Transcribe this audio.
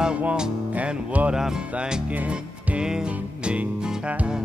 I want and what I'm thinking anytime.